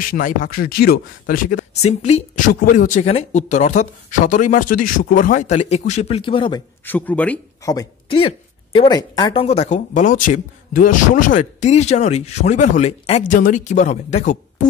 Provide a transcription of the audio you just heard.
নাই, ভাগশেষ 0, তাহলে সেক্ষেত্রে সিম্পলি শুক্রবারই হচ্ছে এখানে উত্তর। অর্থাৎ 17ই মার্চ যদি শুক্রবার হয় তাহলে 21 এপ্রিল কী বার হবে? শুক্রবারই হবে। ক্লিয়ার? এবারে একটা অঙ্ক দেখো, বলা হচ্ছে 2016 সালের 30 জানুয়ারি শনিবার হলে 1 জানুয়ারি কী বার হবে? দেখো।